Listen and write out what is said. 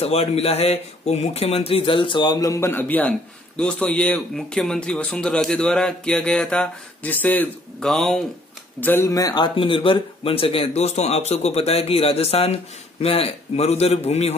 Award मिला है वो मुख्यमंत्री जल स्वावलंबन अभियान। दोस्तों ये मुख्यमंत्री वसुंधरा राजे द्वारा किया गया था, जिससे गांव जल में आत्मनिर्भर बन सके। दोस्तों आप सबको पता है कि राजस्थान में मरुधर भूमि।